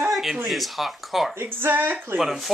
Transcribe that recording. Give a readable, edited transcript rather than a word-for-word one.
in his hot car. Exactly. But